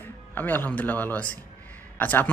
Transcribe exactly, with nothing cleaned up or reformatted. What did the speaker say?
আমি আলহামদুলিল্লাহ ভালো আছি। আচ্ছা, আপনার।